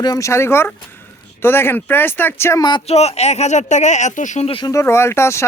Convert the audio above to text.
মরিয়ম শাড়িঘর। তো দেখেন প্রাইস থাকছে মাত্র 1000 টাকায় এত সুন্দর সুন্দর রয়্যাল টাচ।